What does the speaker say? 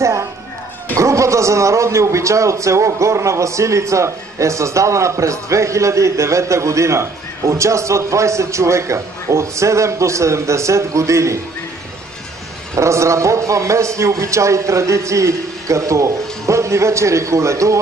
Групата за народни обичаи от село Горна Василица е създадена през 2009 година. Участват 20 човека от 7 до 70 години. Разработва местни обичаи и традиции, като бъдни вечери, коледуване.